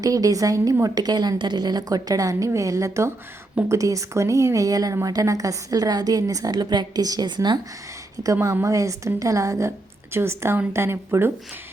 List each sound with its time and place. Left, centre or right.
0.0 s a woman's voice: right
8.1 s a woman's voice: right